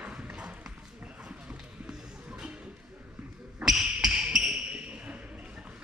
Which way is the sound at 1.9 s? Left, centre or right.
Centre.